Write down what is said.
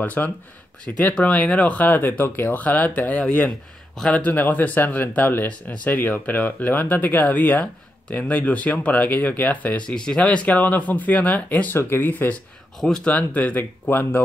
Bolsón. Pues si tienes problema de dinero, ojalá te toque, ojalá te vaya bien, ojalá tus negocios sean rentables, en serio, pero levántate cada día teniendo ilusión por aquello que haces. Y si sabes que algo no funciona, eso que dices justo antes de cuando